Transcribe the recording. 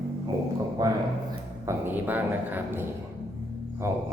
มุมก็กว้างฝั่งนี้บ้างนะครับนี่ ห้อง